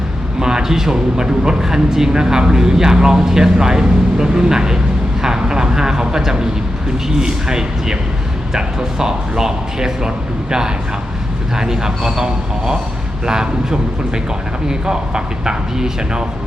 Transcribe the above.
มาที่โชว์รูมมาดูรถคันจริงนะครับ หรืออยากลอง test ride รถรุ่นไหนทางพระราม 5 เขาก็จะมีพื้นที่ให้เจียมจัดทดสอบลอง test รถดูได้ครับ สุดท้ายนี้ครับก็ต้องขอลาคุณผู้ชมทุกคนไปก่อนนะครับ ยังไงก็ฝากติดตามที่channel ของ